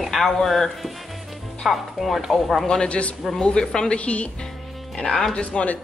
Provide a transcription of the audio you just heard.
Our popcorn over. I'm going to just remove it from the heat, and I'm just going to